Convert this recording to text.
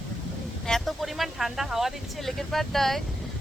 এত পরিমাণ ঠান্ডা হাওয়া দিচ্ছে লেকের পাড়টায়।